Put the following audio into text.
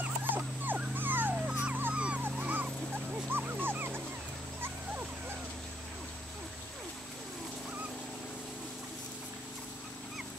(no speech)